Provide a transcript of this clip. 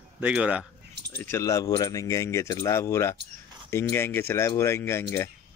देखो रहा, चल रहा भूरा, इंगे इंगे चल रहा भूरा, इंगे इंगे चला है भूरा, इंगे इंगे।